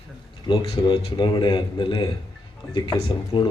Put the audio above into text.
ಲೋಕಸಭಾ ಚುನಾವಣೆ ಆದಮೇಲೆ ಇದಕ್ಕೆ ಸಂಪೂರ್ಣ.